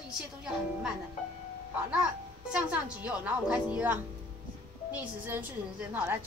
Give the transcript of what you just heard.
一切都要很慢的。好，那上上级后，然后我们开始又要逆时针、顺时针哈，来。